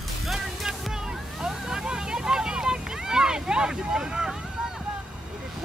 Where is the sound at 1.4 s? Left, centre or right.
Centre.